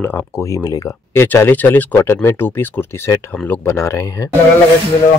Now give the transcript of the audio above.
आपको ही मिलेगा। ये 40-40 कॉटन में 2 पीस कुर्ती सेट हम लोग बना रहे हैं।